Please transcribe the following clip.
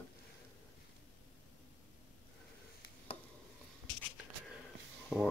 Or